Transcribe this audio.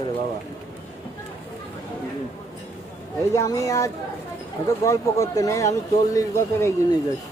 বাবা, এই যে আমি আজ হয়তো গল্প করতে নেই, আমি 40 বছর এই জিনিস।